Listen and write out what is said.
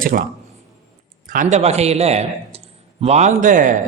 வச்சுக்கலாம். அந்த வகையில் வாழ்ந்த